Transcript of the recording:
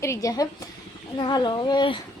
કરી ગયા છે. અને હાલો હવે.